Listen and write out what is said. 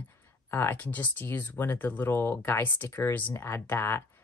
I can just use one of the little guy stickers and add that.